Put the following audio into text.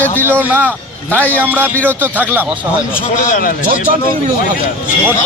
দিল না, তাই আমরা বিরত থাকলাম।